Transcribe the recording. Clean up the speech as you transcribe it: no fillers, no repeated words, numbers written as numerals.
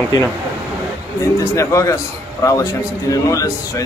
Rungtynių? Mintys nekokios, pralošėm 7-0.